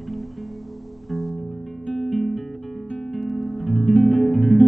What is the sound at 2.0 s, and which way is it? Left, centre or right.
Guitar, centre.